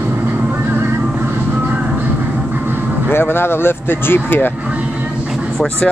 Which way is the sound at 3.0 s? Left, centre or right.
Left.